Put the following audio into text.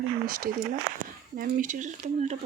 মিষ্টি দিল। ম্যাম মিষ্টিটা তেমন একটা।